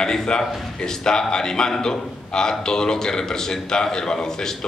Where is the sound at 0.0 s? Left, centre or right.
Centre.